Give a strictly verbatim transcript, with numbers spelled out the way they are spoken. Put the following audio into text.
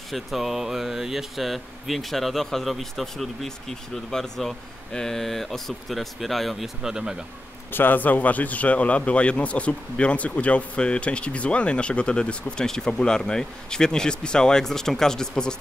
To jeszcze większa radocha zrobić to wśród bliskich, wśród bardzo e, osób, które wspierają, jest naprawdę mega. Trzeba zauważyć, że Ola była jedną z osób biorących udział w części wizualnej naszego teledysku, w części fabularnej. Świetnie się spisała, jak zresztą każdy z pozostałych.